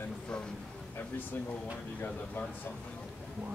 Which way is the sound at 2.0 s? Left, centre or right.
Left.